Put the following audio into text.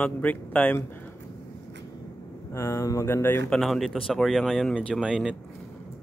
Mag-break time. Maganda yung panahon dito sa Korea ngayon, medyo mainit.